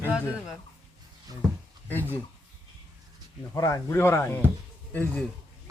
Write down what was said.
এই যে। হরাইন গুড়ি হরাইন। এই যে।